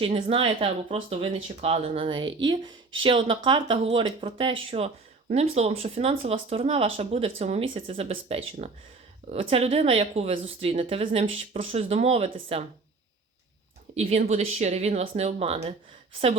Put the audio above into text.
Й не знаєте, або просто ви не чекали на неї. І ще одна карта говорить про те, що, одним словом, що фінансова сторона ваша буде в цьому місяці забезпечена. Оця людина, яку ви зустрінете, ви з ним про щось домовитеся, і він буде щирий, він вас не обмане. Все.